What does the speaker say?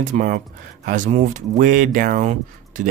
Map has moved way down to the